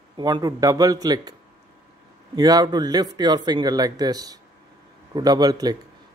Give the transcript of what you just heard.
Want to double click, you have to lift your finger like this to double click.